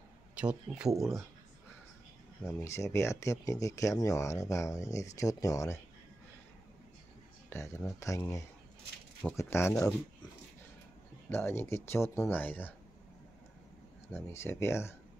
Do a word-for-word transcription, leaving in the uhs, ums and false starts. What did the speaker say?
Chốt phụ nữa là mình sẽ vẽ tiếp những cái kẽm nhỏ nó vào những cái chốt nhỏ này để cho nó thành một cái tán ấm. Đợi những cái chốt nó nảy ra là mình sẽ vẽ.